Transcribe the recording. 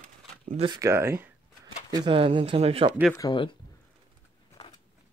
This guy is a Nintendo Shop gift card.